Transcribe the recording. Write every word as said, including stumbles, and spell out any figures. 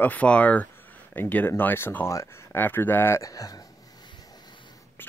A fire and get it nice and hot. After that,